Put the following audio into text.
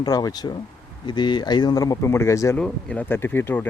రావచ్చు. ఇది 533 గజాలు, ఇలా 30 ఫీట్ రోడ్.